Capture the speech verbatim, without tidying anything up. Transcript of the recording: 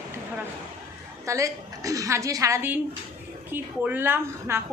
তাহলে আজকে সারাদিন কি করলাম না।